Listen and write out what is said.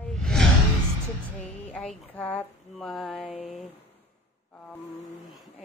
Hi guys, today I got my